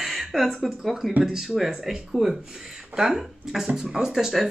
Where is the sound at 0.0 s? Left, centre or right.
Centre.